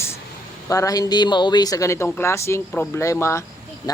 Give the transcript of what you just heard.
Para hindi mauwi sa ganitong klaseng problema.